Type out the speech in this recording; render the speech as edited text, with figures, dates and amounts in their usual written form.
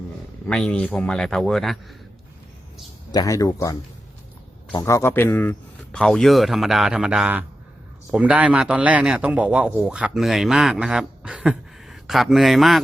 ไม่มีพวงมาลัย power นะ จะให้ดูก่อน ของเขาก็เป็น power ธรรมดาธรรมดา ผมได้มาตอนแรกเนี่ยต้องบอกว่า โอ้โห ขับเหนื่อยมากนะครับ ขับเหนื่อยมาก